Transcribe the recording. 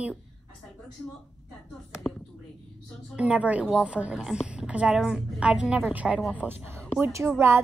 Never eat waffles again because I've never tried waffles. Would you rather